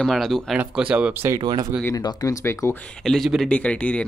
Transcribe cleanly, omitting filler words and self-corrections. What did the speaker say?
ಮಾಡೋದು, and of course ಯಾವ website, and of course ಏನು ಡಾಕ್ಯುಮೆಂಟ್ಸ್ ಬೇಕು, ಎಲಿಜಿಬಿಲಿಟಿ ಕ್ರೈಟೀರಿಯಾ.